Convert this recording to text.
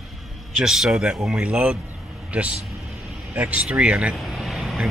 Just so that when we load this X3 in it and